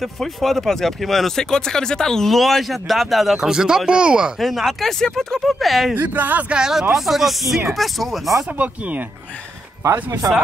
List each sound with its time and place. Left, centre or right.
0.0 s speech: centre
4.4 s speech: centre
5.9 s speech: right
6.5 s speech: centre
8.5 s speech: right